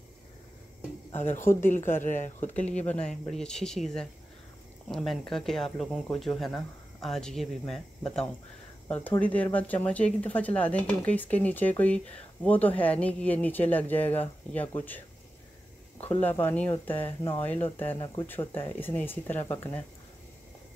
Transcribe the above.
अगर ख़ुद दिल कर रहा है, ख़ुद के लिए बनाएं, बड़ी अच्छी चीज़ है। मैंने कहा कि आप लोगों को जो है ना आज ये भी मैं बताऊं। और थोड़ी देर बाद चम्मच एक ही दफ़ा चला दें, क्योंकि इसके नीचे कोई वो तो है नहीं कि ये नीचे लग जाएगा या कुछ। खुला पानी होता है, ना ऑयल होता है ना कुछ होता है, इसने इसी तरह पकना है।